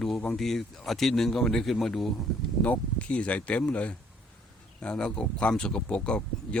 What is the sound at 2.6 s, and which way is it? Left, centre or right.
Speech, left.